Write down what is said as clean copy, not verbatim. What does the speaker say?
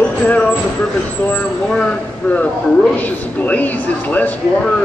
Hope to head off the perfect storm, more ferocious blazes, less water.